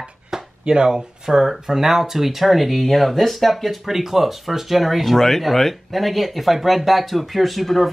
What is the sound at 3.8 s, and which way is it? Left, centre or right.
Speech, centre.